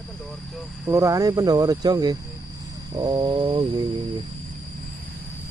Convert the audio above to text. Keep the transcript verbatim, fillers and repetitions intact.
Pendoworejo. Kelurahane Pendoworejo nggih. Oh, nggih nggih nggih.